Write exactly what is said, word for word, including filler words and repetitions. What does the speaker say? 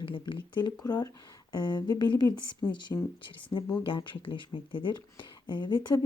Birliktelik kurar e, ve belli bir disiplin için içerisinde bu gerçekleşmektedir. E, ve tabii.